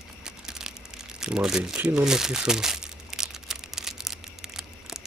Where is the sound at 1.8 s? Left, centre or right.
Right.